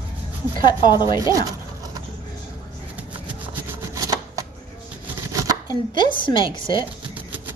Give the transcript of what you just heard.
And cut all the way down. And this makes it